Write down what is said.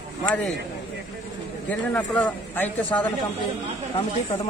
మాది గిరిజన హక్కుల ఐక్య సాధన కమిటీ పెద్ద.